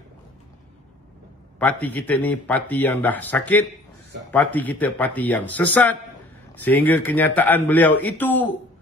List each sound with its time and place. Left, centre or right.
1.6 s speech: centre